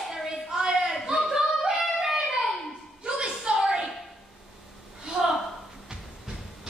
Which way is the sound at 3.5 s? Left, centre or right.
Centre.